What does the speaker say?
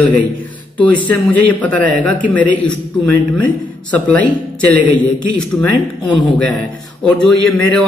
गई। तो इससे मुझे ये पता रहेगा कि मेरे इंस्ट्रूमेंट में सप्लाई चले गई है, कि इंस्ट्रूमेंट ऑन हो गया है। और जो ये मेरे